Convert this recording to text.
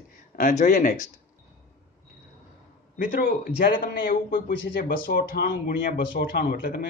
જોઈએ નેક્સ્ટ. મિત્રો, જ્યારે તમને એવું કોઈ પૂછે છે 298 ગુણ્યા 298, એટલે તમે